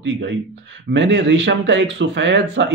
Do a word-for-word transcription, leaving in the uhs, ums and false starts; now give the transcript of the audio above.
गई। मैंने रेशम का एक सफ़ेद सा।